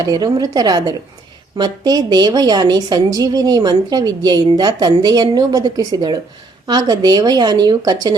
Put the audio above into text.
ಮೃತರಾದರು. ಮತ್ತೆ ದೇವಯಾನಿ ಸಂಜೀವಿನಿ ಮಂತ್ರವಿದ್ಯೆಯಿಂದ ತಂದೆಯನ್ನೂ ಬದುಕಿಸಿದಳು. ಆಗ ದೇವಯಾನಿಯು ಕಚನ.